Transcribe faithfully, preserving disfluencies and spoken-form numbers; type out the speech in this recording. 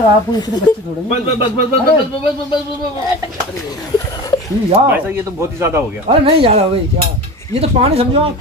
आपको इतने बच्चे थोड़े। बस बस बस बस बस बस बस बस बस बस। भाई साहब ये तो बहुत ही ज्यादा हो गया। अरे नहीं ज्यादा हो गई क्या, ये तो पानी समझो आप।